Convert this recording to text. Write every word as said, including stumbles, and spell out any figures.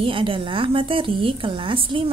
Ini adalah materi kelas lima.